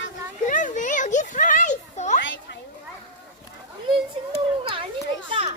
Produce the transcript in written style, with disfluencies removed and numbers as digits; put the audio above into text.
그럼 왜 여기 살아있어? 너는 신동호가 아니니까.